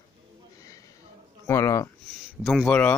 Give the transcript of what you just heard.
Voilà. Donc voilà.